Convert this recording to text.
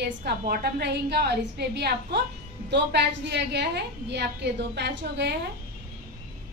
इसका बॉटम रहेगा और इस पे भी आपको दो पैच दिया गया है। ये आपके दो पैच हो गए हैं।